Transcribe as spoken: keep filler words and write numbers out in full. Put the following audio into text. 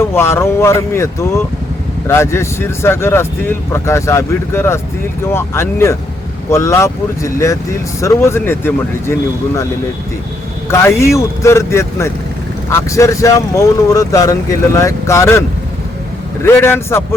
वारंवार मी येतो, राजेश क्षीरसागर असतील, प्रकाश आबिटकर असतील किंवा अन्य कोल्हापूर जिल्ह्यातील सर्वच नेते मंडळी जे निवडून आलेले आहेत ते काही उत्तर देत नाहीत. अक्षरशः मौन व्रत धारण केलेलं आहे, कारण रेड हँड सापड.